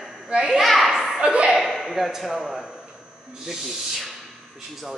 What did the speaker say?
Right? Yes! Okay. We gotta tell Vicky, because she's always.